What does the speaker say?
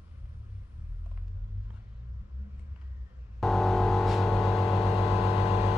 (no speech)